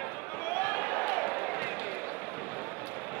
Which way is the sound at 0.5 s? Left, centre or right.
Left.